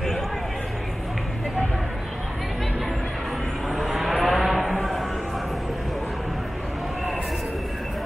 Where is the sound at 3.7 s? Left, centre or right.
Centre.